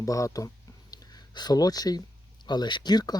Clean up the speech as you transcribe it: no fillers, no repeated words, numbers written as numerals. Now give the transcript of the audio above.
Набагато солодший, але шкірка.